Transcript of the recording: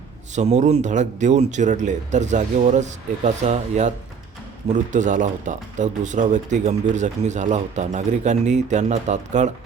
समोरून धडक देऊन चिरडले, तर जागेवरच एकाचा यात मृत्यू झाला होता, तर दुसरा व्यक्ती गंभीर जखमी झाला होता. नागरिकांनी त्यांना तात्काळ.